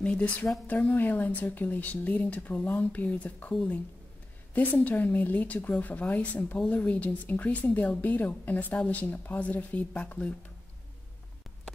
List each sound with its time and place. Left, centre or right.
0.0 s speech: left
4.7 s speech: left